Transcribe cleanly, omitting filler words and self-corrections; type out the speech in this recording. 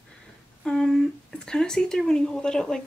It's kind of see-through when you hold it out like